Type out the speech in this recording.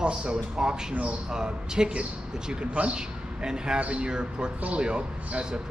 Also an optional ticket that you can punch and have in your portfolio as a